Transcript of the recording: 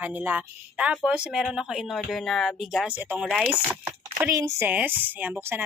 Kanila. Tapos, meron ako in-order na bigas, itong Rice Princess. Ayan, buksan.